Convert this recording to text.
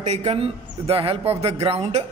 Taken the help of the ground.